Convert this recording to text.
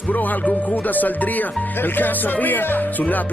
Bro, algún Judas saldría, el que sabía su lápiz.